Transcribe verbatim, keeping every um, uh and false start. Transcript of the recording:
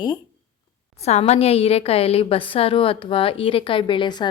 ಸಾಮಾನ್ಯ ಹೀರೆಕಾಯಲ್ಲಿ ಬಸ್ಸಾರು ಅಥವಾ ಹೀರೆಕಾಯಿ ಬೇಳೆ ಸಾರು.